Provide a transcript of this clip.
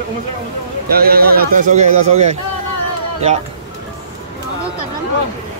Yeah, that's okay, that's okay. Yeah.